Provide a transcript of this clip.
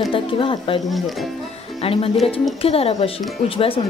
करतात किंवा हातपाय धुवून घेतात. आणि मंदिराच्या मुख्य दारापाशी उजव्या.